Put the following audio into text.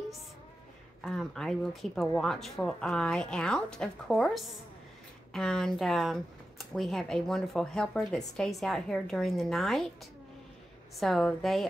I will keep a watchful eye out, of course. And we have a wonderful helper that stays out here during the night. So they